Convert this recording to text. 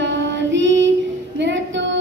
डाली। मैं तो।